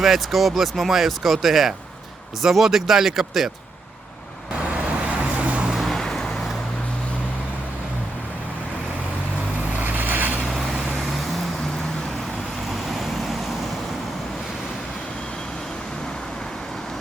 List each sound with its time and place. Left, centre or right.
0.0 s speech: centre
4.6 s vehicle: right
5.8 s vehicle: centre
9.8 s boat: right